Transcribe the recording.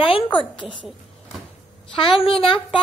Drawing করতেছি। শারমিন আক্তার।